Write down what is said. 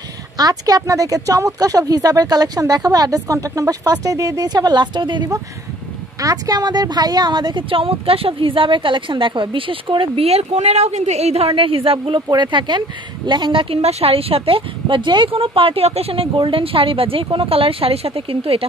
আজকে আপনাদেরকে চমৎকার সব হিজাবের কালেকশন দেখাবো। Address, contact number ফার্স্টে দিয়ে দিয়েছি, আবার লাস্টেও দিয়ে দিব। আজকে আমাদের ভাইয়া আমাদেরকে চমৎকার সব হিজাবের কালেকশন দেখাবে। বিশেষ করে বিয়ের কনেরাও কিন্তু এই ধরনের হিজাবগুলো পরে থাকেন, লেহেঙ্গা কিংবা শাড়ির সাথে, বা যে কোনো পার্টি অকেশনে গোল্ডেন শাড়ি বা যে কোনো কালার শাড়ির সাথে কিন্তু এটা।